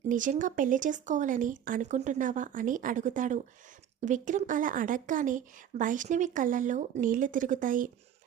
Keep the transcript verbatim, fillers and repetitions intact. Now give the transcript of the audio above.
నిజంగా పెళ్లి చేసుకోవాలని అనుకుంటున్నావా అని అడుగుతాడు. విక్రమ్ అలా అడగగానే వైష్ణవి కళ్ళల్లో నీళ్లు తిరుగుతాయి.